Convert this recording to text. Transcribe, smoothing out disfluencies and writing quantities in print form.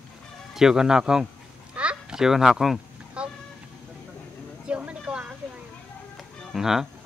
Chiều còn học không? Hả? Chiều còn học không? Không. Chiều mới đi qua áo rồi. Hả?